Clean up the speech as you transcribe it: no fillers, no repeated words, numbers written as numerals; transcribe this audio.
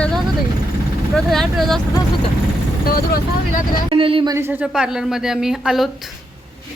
जात होतं की प्रथम 8 वेळा जास्त जात होतं तेव्हा तुला सहावीला तरी. फायनली मनीषाच्या पार्लरमध्ये आम्ही आलोत.